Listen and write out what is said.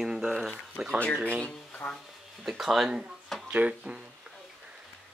The Conjuring. The Conjuring.